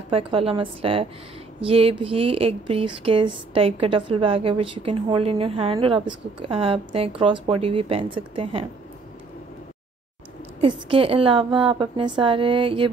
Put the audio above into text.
Backpack वाला मसला है। ये भी एक brief case type का डफल बैग है which you can hold in your hand और आप इसको अपने क्रॉस बॉडी भी पहन सकते हैं। इसके अलावा आप अपने सारे ये।